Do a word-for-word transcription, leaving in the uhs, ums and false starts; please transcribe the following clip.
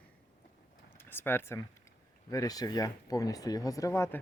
З перцем. Вирішив я повністю його зривати.